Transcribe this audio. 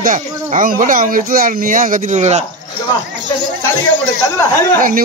அவங்க போட்டு அவங்க இஷ்டத்தை நீ ஏன் கத்திட்டு இருக்கடா? நீ.